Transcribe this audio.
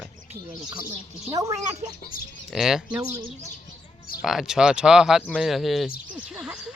એને ખબર હતી. 9 મહિના થયા. હે? 9 મહિના. 5, 6, 6, 7 મહિના છે. 6, 7.